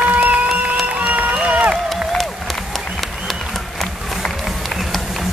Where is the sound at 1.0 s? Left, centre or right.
Right.